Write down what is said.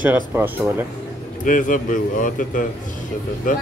Вчера спрашивали. Да я забыл. А вот это, да?